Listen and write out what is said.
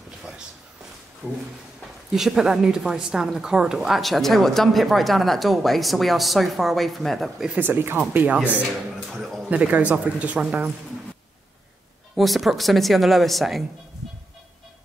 The device. Cool. You should put that new device down in the corridor. Actually, I'll tell you what, dump it right down in that doorway so we are so far away from it that it physically can't be us. Yeah, I'm going to put it all. And if it goes off, we can just run down. What's the proximity on the lowest setting?